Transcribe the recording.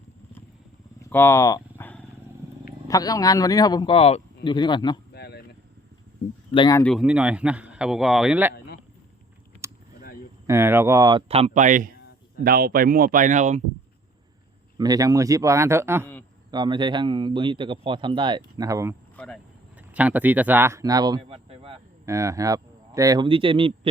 ก็พักงานวันนี้นะครับผมก็อยู่ที่นี่ก่อนเนาะ ได้อะไรนะ ได้งานอยู่นิดหน่อยนะครับผมก็อย่างนี้แหละ ได้เนาะก็ได้อยู่ เออเราก็ทำไปเดาไปมั่วไปนะครับผม ไม่ใช่ช่างมืออาชีพว่างั้นเถอะอ่ะ อืม ก็ไม่ใช่ช่างมืออาชีพแต่ก็พอทำได้นะครับผม ก็ได้ ช่างตาสีตาสานะครับผม ไปวัดไปว่า เออนะครับ แต่ผมดีใจมี